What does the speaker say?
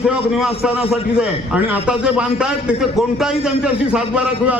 सेवक निवासस्थानासाठीच आहे आणि आता जे बांधतायत तिथे कोणताही त्यांच्याशी सातबारा किंवा.